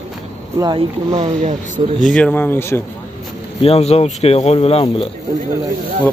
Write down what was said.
Ular 20 ming so'rash. 20 ming so'm. Bu ham заводской qo'l bilan bular. Qo'l bilan.